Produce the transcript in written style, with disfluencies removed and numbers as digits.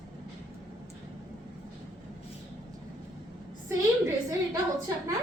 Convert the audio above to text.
Same ড্রেসের এটা হচ্ছে আপনার।